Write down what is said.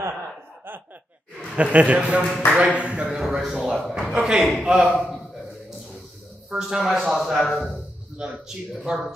Right, got another right soul left. Okay, first time I saw Saturn was on a cheap department.